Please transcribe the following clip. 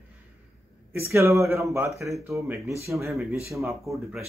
इसके अलावा अगर हम बात करें तो मैग्नीशियम है। मैग्नीशियम आपको डिप्रेशन